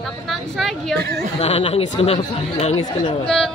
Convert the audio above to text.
Takut nangis lagi aku. Nah, nangis kenapa? Nangis kenapa?